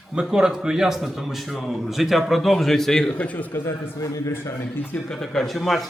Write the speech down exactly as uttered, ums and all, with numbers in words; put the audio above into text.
Ми коротко і ясно, тому що життя продовжується. І хочу сказати своїми віршами. Кінцівка така: чумацька.